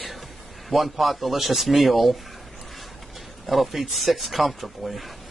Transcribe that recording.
One pot delicious meal. That'll feed 6 comfortably.